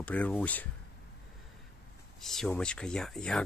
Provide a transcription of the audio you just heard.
Прервусь. Семочка, я.